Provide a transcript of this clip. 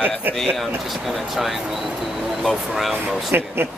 Me, I'm just going to try and loaf around mostly.